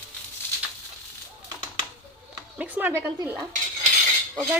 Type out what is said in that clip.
Mix ಮಾಡಬೇಕಂತಿಲ್ಲ. ಒಗ್ಗರಣೆ.